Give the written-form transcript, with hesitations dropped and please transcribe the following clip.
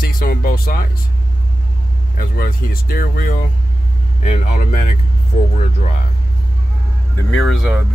Seats on both sides, as well as heated steering wheel and automatic four-wheel drive. The mirrors are